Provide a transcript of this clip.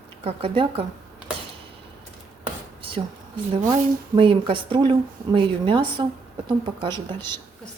Какабяка. Все, зливаю, миємо каструлю, мию м'ясо, потім покажу далі.